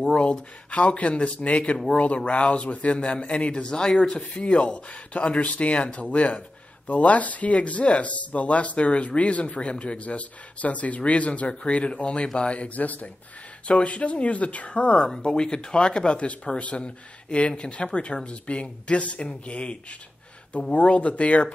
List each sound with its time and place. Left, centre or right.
0.1 s speech: left
3.8 s speech: centre
4.4 s speech: left
13.7 s speech: left